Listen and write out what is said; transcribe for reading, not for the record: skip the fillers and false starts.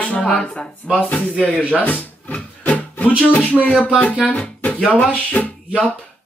Sonra Var zaten. Bas tizliği ayıracağız. Bu çalışmayı yaparken yavaş yap.